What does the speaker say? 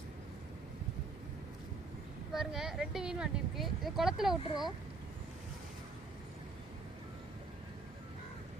பாருங்க, ரெண்டு மீன் மாட்டிருக்கு. இதை குளத்துல விட்டுருவோம்.